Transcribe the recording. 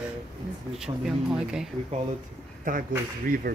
It's the 出樣開嘅。 We call it Tagus River.